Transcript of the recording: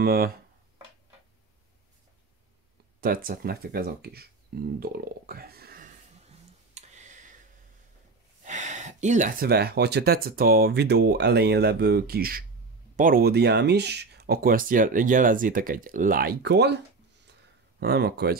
Tetszett nektek ez a kis dolog. Illetve, hogyha tetszett a videó elején levő kis paródiám is, akkor ezt jelezzétek egy like-kal. Ha nem, akkor egy